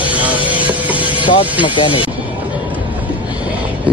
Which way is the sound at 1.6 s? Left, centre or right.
Centre.